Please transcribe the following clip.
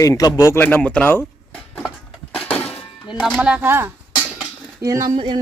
ఇంట్లో బోకులన్నీ అమ్ముతున్నావు? నేను నమ్మలేక.